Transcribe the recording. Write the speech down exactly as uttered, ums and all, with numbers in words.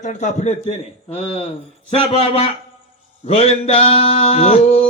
తప్పులెత్తేనే. ఆ. సబాబా గోవిందా. ఓ.